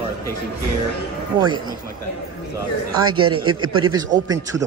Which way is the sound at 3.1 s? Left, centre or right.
Right.